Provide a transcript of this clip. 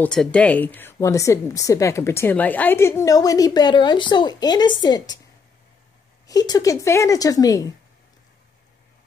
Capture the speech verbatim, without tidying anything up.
Today want to sit, sit back and pretend like, I didn't know any better. I'm so innocent. He took advantage of me.